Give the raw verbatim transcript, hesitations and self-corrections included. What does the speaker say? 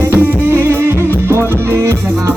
คนนี้จะกลับ